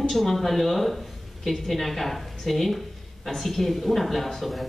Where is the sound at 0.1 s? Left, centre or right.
Centre.